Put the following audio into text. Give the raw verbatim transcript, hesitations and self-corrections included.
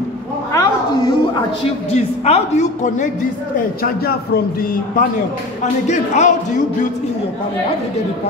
How do you achieve this? How do you connect this uh, charger from the panel? And again, how do you build in your panel? How do you get the panel?